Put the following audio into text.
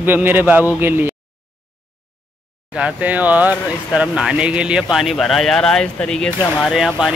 मेरे बाबू के लिए। जाते हैं और इस तरफ नहाने के लिए पानी भरा जा रहा है। इस तरीके से हमारे यहाँ पानी।